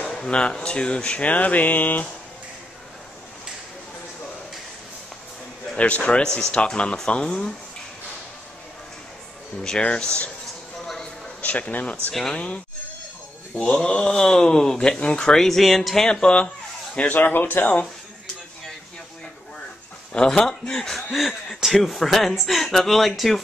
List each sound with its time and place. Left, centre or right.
0.3 s speech: centre
1.3 s a sound: left
5.8 s speech: left
9.6 s speech: centre
11.4 s a sound: left
12.1 s speech: centre
13.8 s speech: centre
16.1 s speech: centre
17.1 s a sound: left
20.1 s a woman's voice: centre